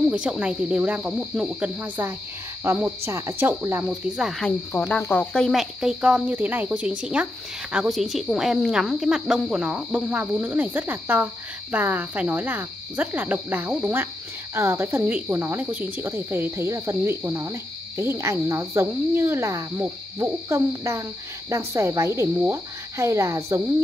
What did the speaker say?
Một cái chậu này thì đều đang có một nụ cần hoa dài và một chậu là một cái giả hành đang có cây mẹ cây con như thế này cô chú anh chị nhé. Cô chú anh chị cùng em ngắm cái mặt bông của nó, bông hoa vũ nữ này rất là to và phải nói là rất là độc đáo đúng không ạ? Cái phần nhụy của nó này cô chú anh chị có thể phải thấy là phần nhụy của nó này, cái hình ảnh nó giống như là một vũ công đang xòe váy để múa, hay là giống